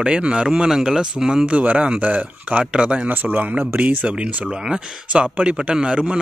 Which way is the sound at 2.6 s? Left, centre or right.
Centre.